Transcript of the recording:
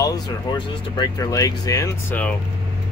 Or horses to break their legs in, so.